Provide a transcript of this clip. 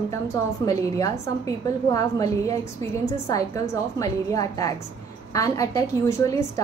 Symptoms of malaria. Some people who have malaria experiences cycles of malaria attacks. An attack usually